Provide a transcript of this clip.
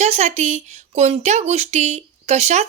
साठी कोणत्या गोष्टी कशा?